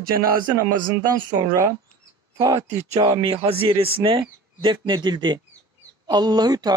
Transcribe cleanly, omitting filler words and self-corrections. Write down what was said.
Cenaze namazından sonra Fatih Camii haziresine defnedildi. Allahü.